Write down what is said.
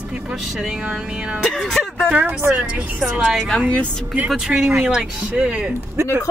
People shitting on me and I'm the server, so like I'm used to people treating me like shit. Nicole.